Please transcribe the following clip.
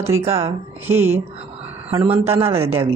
पत्रिका ही हनुमंतांना द्यावी.